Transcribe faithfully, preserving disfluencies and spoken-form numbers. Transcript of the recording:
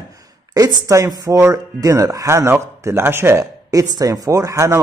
It's time for dinner، حان وقت العشاء. It's time for، حان.